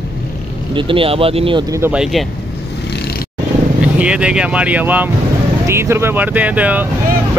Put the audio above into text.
जितनी आबादी नहीं उतनी तो बाइकें। ये देखें हमारी अवाम 30 रुपये बढ़ते हैं तो।